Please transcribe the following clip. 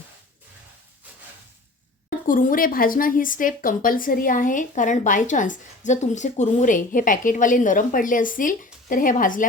कुरमुरे भाजणं ही step compulsory आहे, कारण बाय चान्स जर तुमचे कुरमुरे हे पॅकेटवाले नरम पडले असतील तर हे भाजल्या.